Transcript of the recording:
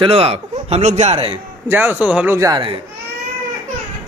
चलो आओ, हम लोग जा रहे हैं, जाओ सो, हम लोग जा रहे हैं।